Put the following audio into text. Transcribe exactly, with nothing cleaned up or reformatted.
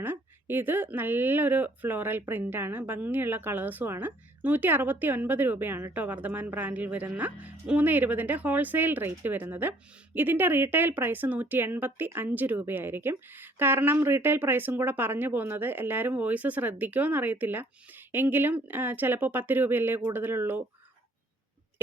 ഇത് നല്ലൊരു ഫ്ലോറൽ പ്രിന്റാണ്, ഭംഗിയുള്ള കളേഴ്സുമാണ്. നൂറ്റി അറുപത്തി ഒൻപത് രൂപയാണ് കേട്ടോ വർദ്ധമാൻ ബ്രാൻഡിൽ വരുന്ന മൂന്ന് ഇരുപതിന്റെ ഹോൾസെയിൽ റേറ്റ് വരുന്നത്. ഇതിന്റെ റീറ്റെയിൽ പ്രൈസ് നൂറ്റി എൺപത്തി അഞ്ച് രൂപയായിരിക്കും. കാരണം റീറ്റെയിൽ പ്രൈസും കൂടെ പറഞ്ഞു പോകുന്നത് എല്ലാവരും വോയിസ് ശ്രദ്ധിക്കുമോ എന്നറിയത്തില്ല, എങ്കിലും ചിലപ്പോൾ പത്ത് രൂപയല്ലേ കൂടുതലുള്ളൂ.